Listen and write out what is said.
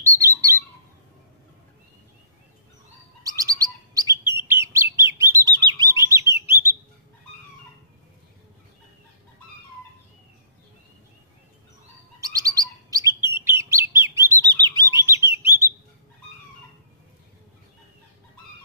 (no speech)